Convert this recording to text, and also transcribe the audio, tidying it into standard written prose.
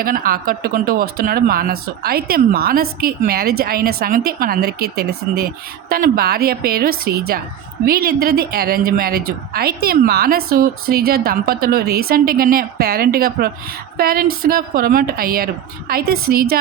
ఆకట్టుకుంటూ వస్తున్నాడు మానస్. అయితే మానస్కి మ్యారేజ్ అయిన సంగతి మనందరికీ తెలిసిందే. తన భార్య పేరు శ్రీజ. వీళ్ళిద్దరిది arrange marriage. అయితే మానసు శ్రీజ దంపతులు రీసెంట్గానే పేరెంట్స్గా ప్రమోట్ అయ్యారు. అయితే శ్రీజ.